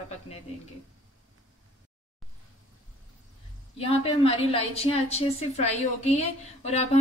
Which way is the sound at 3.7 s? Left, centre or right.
Centre.